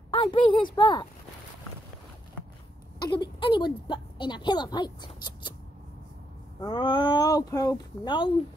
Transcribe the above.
I beat his butt. I could beat anyone's butt in a pillow fight. Oh, Pope, no.